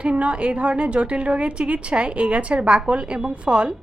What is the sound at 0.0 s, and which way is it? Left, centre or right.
A woman's voice, right.